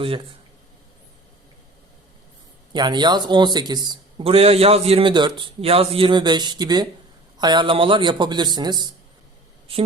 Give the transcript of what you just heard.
Yani yaz 18. Buraya yaz 24, yaz 25 gibi ayarlamalar yapabilirsiniz. Şimdi